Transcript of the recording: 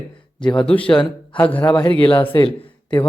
जेव्हा दुष्यंत हा घराबाहेर गेला असेल तेव्हा.